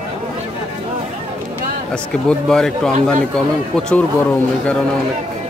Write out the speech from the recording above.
আজকে বুধবার, একটু আমদানি কম এবং প্রচুর গরম, এই কারণে অনেক।